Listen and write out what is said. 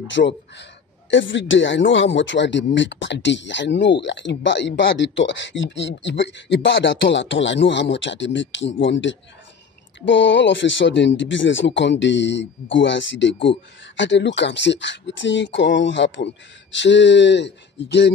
Drop. Every day, I know how much I dey make per day. I know e bad at all at all. I know how much I dey make in one day. But all of a sudden, the business no come dey go as e dey go. I dey look am say, "Ah, wetin come happen? Shey e get